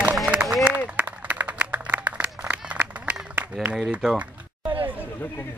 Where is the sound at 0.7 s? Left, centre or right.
Centre.